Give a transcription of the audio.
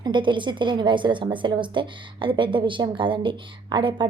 అంటే తెలిసి తెలియని వయసులో సమస్యలు వస్తే అది పెద్ద విషయం కాదండి. ఆడేపాడే.